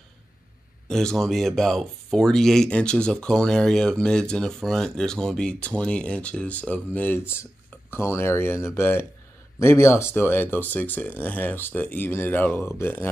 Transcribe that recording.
There's going to be about 48 inches of cone area of mids in the front. There's going to be 20 inches of mids cone area in the back. Maybe I'll still add those 6.5s to even it out a little bit. And